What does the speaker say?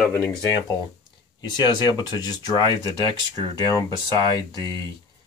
Of an example, you see I was able to just drive the deck screw down beside the